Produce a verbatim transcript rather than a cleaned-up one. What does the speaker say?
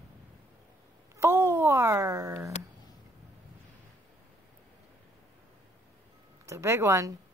Four. It's a big one.